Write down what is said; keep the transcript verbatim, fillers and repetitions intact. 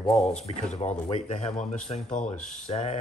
Walls, because of all the weight they have on this thing, Paul, is sagging.